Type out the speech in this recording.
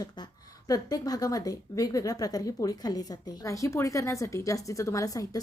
शकता. प्रत्येक भागामध्ये वेगवेगळ्या प्रकारे ही पोळी खाल्ली जाते. ही पोळी करण्यासाठी जास्तीचं तुम्हाला साहित्य.